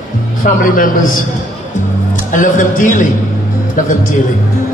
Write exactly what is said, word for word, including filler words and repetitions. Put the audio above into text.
Family members. I love them dearly. Love them dearly.